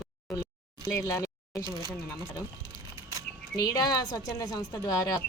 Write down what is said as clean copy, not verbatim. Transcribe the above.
నమస్కారం. నీడా స్వచ్ఛంద సంస్థ ద్వారా.